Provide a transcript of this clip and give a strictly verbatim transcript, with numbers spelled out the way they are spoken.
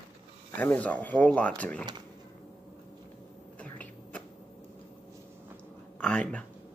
That means a whole lot to me. thirty. I'm.